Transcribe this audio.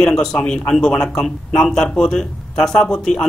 ரங்கசுவாமியின் அன்பு வணக்கம். நாம் தற்போது தசாபுத்தி.